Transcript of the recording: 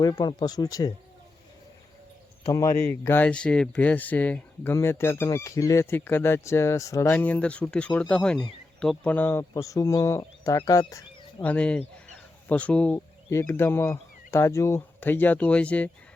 કોઈ પણ પશુ છે, તમારી ગાય છે, ભેંસ છે, ગમે ત્યારે તમે ખીલેથી કદાચ સરડાની અંદર છૂટી છોડતા હોય ને, તો પણ પશુમાં તાકાત અને પશુ એકદમ તાજું થઈ જતું હોય છે.